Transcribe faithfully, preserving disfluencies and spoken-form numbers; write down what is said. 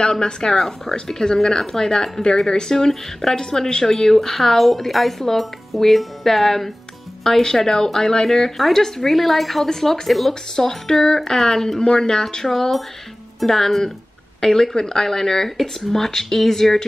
Without mascara, of course, because I'm gonna apply that very, very soon. But I just wanted to show you how the eyes look with um, eyeshadow eyeliner. I just really like how this looks. It looks softer and more natural than a liquid eyeliner. It's much easier to